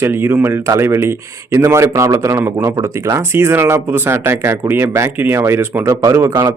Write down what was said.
இருமல், தலைவலி இந்த மாதிரி ப்ராப்ளத்தெல்லாம் நம்ம குணப்படுத்திக்கலாம். சீசனலாக புதுசாக அட்டாக் ஆகக்கூடிய பாக்டீரியா, வைரஸ் போன்ற பருவ கால